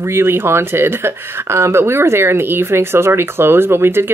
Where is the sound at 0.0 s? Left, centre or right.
Right.